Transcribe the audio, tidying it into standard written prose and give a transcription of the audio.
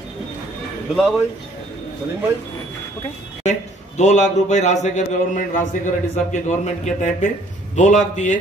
अब्दुल्ला भाई, सलीम भाई। 2 लाख रुपए राजशेखर रेड्डी साहब के गवर्नमेंट के टाइम पे 2 लाख दिए।